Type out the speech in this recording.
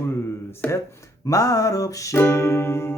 둘, 셋. 말없이.